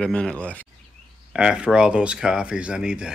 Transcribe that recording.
A minute left. After all those coffees, I need to